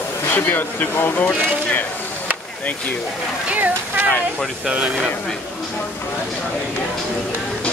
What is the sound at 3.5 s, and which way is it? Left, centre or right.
Speech, right.